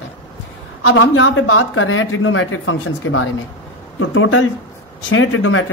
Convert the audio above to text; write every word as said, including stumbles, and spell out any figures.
अब हम यहाँ पे बात कर रहे हैं ट्रिग्नोमेट्रिक फंक्शंस के बारे में, तो टोटल छह ट्रिग्नोमेट्रिक।